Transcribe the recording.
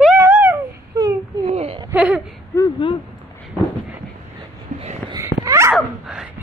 Ow!